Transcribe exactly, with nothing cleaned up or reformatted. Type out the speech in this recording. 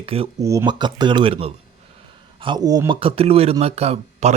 ഊമക്കത്തുകൾ വരുന്നത്. ആ ഊമക്കത്തിൽ വരുന്ന ക.